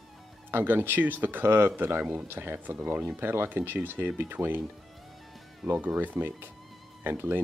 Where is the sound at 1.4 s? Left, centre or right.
Right.